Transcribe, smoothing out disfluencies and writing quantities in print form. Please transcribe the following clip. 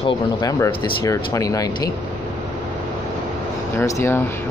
October, November of this year, 2019. There's the